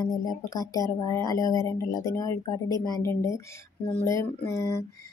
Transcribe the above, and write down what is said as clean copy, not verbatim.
ഇപ്പോൾ കറ്റാർവാഴ, അലോവേര ഉണ്ടല്ലോ, അതിന് ഒരുപാട് ഡിമാൻഡുണ്ട്. നമ്മൾ.